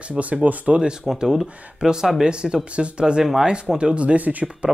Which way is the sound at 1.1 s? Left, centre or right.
Centre.